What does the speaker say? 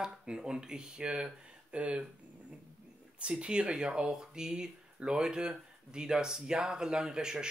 Fakten. Und ich zitiere ja auch die Leute, die das jahrelang recherchiert.